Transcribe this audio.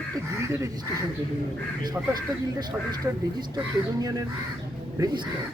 গিল্ডের registration trade union, 27টা গিল্ডের 27টা register trade ইউনিয়নের রেজিস্টার।